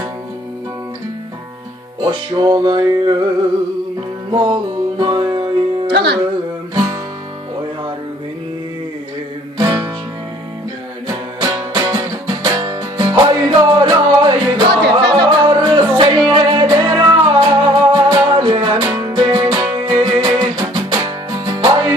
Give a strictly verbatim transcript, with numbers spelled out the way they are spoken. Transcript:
Hoş olayım olmayayım, Tamam. o yar benim kime ne? Haydar haydar seyreder alem beni.